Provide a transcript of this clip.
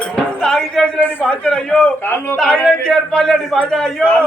తాగి చేసిన బాధ్యత అయ్యో, తాగిన ఏర్పాటు బాధ్యత అయ్యో.